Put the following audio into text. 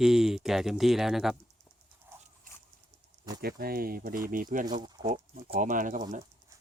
ที่แก่เต็มที่แล้วนะครับ เดี๋ยวเก็บให้พอดีมีเพื่อนเขาขอมานะครับผมนะ